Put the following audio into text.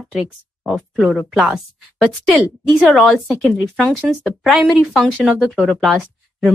Matrix of chloroplasts. But still, these are all secondary functions. The primary function of the chloroplast